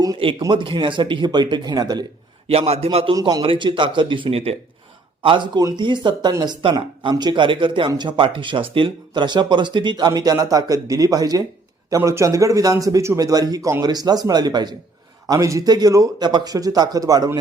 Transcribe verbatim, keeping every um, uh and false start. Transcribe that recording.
एकमत घेण्यासाठी ही बैठक घेण्यात आली. या माध्यमातून काँग्रेसची ताकद दिसून येते. आज कोणतीही सत्ता नसताना आमचे कार्यकर्ते आमच्या पाठीशी असतील तर अशा परिस्थितीत आम्ही त्यांना ताकद दिली पाहिजे. त्यामुळे चंदगड विधानसभेची उमेदवारी ही काँग्रेसलाच मिळाली पाहिजे. आम्ही जिथे गेलो त्या पक्षाची ताकद वाढवण्यासाठी.